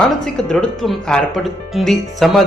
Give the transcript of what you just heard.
మానసిక దృఢత్వం ఏర్పడుతుంది. సమాజ